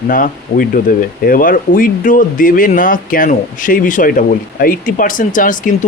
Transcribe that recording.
না উইথড্র দেবে। এবার উইথড্র দেবে না কেন সেই বিষয়টা বলি। 80% চান্স কিন্তু।